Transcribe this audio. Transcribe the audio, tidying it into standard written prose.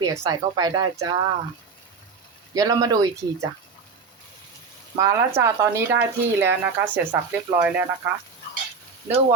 ปียกใส่เข้าไปได้จ้า เดี๋ยวเรามาดูอีกทีจ้ะ มาแล้วจ้าตอนนี้ได้ที่แล้วนะคะ เสร็จสับเรียบร้อยแล้วนะคะ เนื้อวัว